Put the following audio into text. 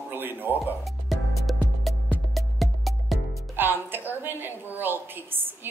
Really know about. The urban and rural piece. You